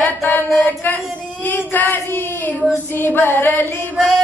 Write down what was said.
तन करी करी उसी भरली।